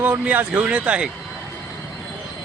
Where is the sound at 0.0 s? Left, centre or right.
Centre.